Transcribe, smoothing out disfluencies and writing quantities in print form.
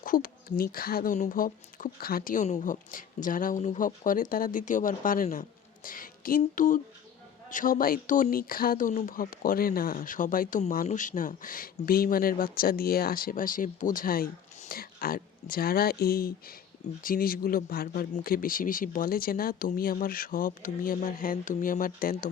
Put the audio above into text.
খুব নিখাদ অনুভব, খুব খাঁটি অনুভব। যারা অনুভব করে তারা দ্বিতীয়বার পারে না। কিন্তু সবাই তো নিখাদ অনুভব করে না, সবাই তো মানুষ না। বেইমানের বাচ্চা দিয়ে আশেপাশে বোঝাই। আর যারা এই জিনিসগুলো বারবার মুখে বেশি বেশি বলে যে না তুমি আমার সব, তুমি আমার হ্যান, তুমি আমার ত্যান।